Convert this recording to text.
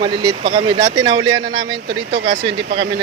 Maliliit pa kami. Dati nahulihan na namin ito dito kaso hindi pa kami.